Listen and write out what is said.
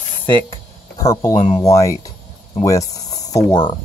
Thick purple and white with 4.